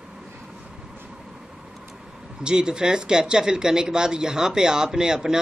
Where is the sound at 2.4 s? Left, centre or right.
Right.